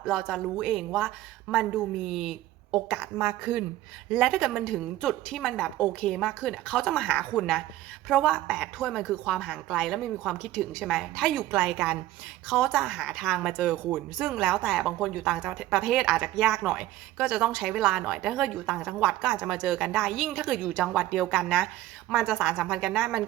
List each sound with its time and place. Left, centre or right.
0.1 s a woman's voice: centre
3.2 s speech: centre
4.1 s a woman's voice: centre
8.9 s a woman's voice: centre
11.5 s speech: centre
12.5 s a woman's voice: centre
14.9 s a woman's voice: centre
15.2 s a woman's voice: centre